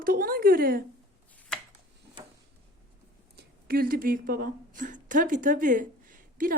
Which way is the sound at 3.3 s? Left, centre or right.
Right.